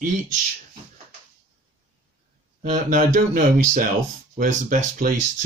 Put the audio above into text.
Each. Now I don't know myself where's the best place